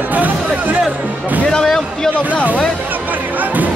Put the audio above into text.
No quiero ver a un tío doblado, ¿eh?